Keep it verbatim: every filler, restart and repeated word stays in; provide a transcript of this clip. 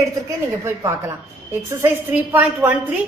எடுத்திருக்கேன், நீங்க போய் பார்க்கலாம். Exercise three point one three.